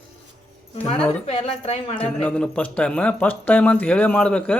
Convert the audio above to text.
ಮಾಡೋದ್ರಿಪ್ಪ, ಎಲ್ಲ ಟ್ರೈ ಮಾಡೋದ್ರಿ. ತಿನ್ನೋದನ್ನು first time, first time ಅಂತ ಹೇಳೇ ಮಾಡ್ಬೇಕು.